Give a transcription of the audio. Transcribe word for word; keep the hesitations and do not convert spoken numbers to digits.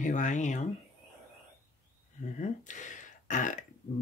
Who I am. Mm-hmm. I,